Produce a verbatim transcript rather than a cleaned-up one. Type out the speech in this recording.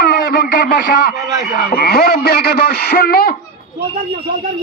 এবং কারবাসা মুরব্বী একাদশ শূন্য।